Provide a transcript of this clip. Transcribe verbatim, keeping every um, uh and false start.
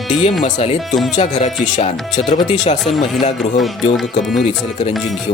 D M मसाले, तुमच्या घराची शान. छत्रपती शासन महिला गृह उद्योग, कबनूर, इचलकरंजी. घेऊन.